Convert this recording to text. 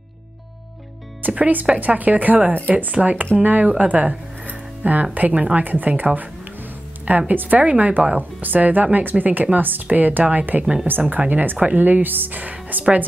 It's a pretty spectacular colour. It's like no other pigment I can think of. It's very mobile, so that makes me think it must be a dye pigment of some kind. You know, it's quite loose, spreads.